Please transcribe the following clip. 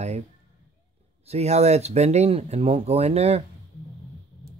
See how that's bending and won't go in there?